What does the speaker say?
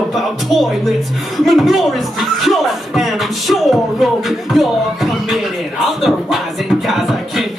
About toilets, manure is the cure, and I'm sure of it, you're committed. Otherwise in Gaza can.